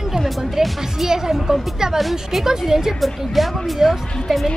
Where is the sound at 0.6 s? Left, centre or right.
Centre.